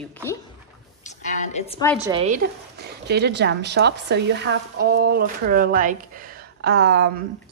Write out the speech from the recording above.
And it's by Jade, Jaded Gem Shop. So you have all of her like